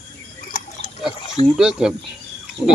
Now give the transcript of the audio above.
উঠে কেমন?